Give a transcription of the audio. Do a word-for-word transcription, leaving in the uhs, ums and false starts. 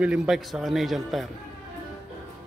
Yung bike sa Canadian Tire.